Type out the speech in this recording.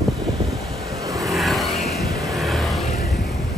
(no speech)